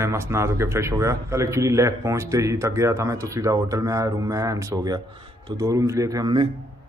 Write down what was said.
मैं मस्त नहा धो के फ्रेश हो गया। कल एक्चुअली लेह पहुंचते ही थक गया था मैं, तो सीधा होटल में आया, रूम में आया एंड सो गया। तो 2 रूम्स लिए थे हमने।